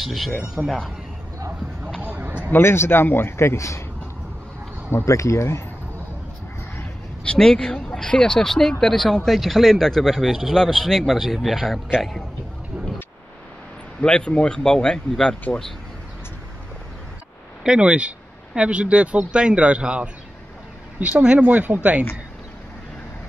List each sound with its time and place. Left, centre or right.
0.0 s speech: centre
0.3 s speech: centre
0.7 s speech: centre
2.0 s a sound: right
2.5 s a man's voice: left
5.0 s speech: left
7.2 s a man's voice: centre
10.5 s speech: centre
14.0 s a man's voice: centre
17.6 s speech: right
21.2 s speech: right
21.5 s speech: right